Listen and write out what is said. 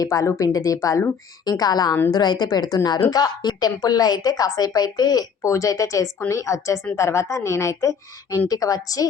దీపాలు, పిండి దీపాలు ఇంకా అలా అందరూ అయితే పెడుతున్నారు. ఇంకా ఈ టెంపుల్లో అయితే కాసేపు అయితే పూజ అయితే చేసుకుని వచ్చేసిన తర్వాత నేనైతే ఇంటికి వచ్చి.